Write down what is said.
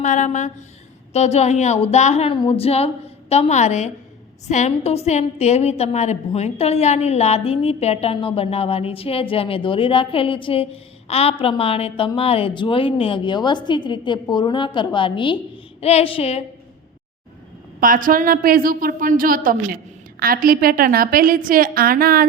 તમારામાં. તો જો અહીંયા ઉદાહરણ મુજબ તમારે same to same તેવી તમારે ભોંયતળિયાની લાદીની પેટર્નો બનાવવાની છે, જે અમે દોરી રાખેલી છે. આ પ્રમાણે તમારે જોઈને વ્યવસ્થિત રીતે પૂર્ણ કરવાની રહેશે. પાછળના પેજ ઉપર પણ જો તમને આટલી પેટર્ન આપેલી છે, આના.